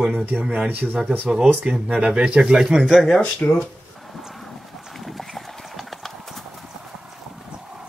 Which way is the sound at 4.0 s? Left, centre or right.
Centre.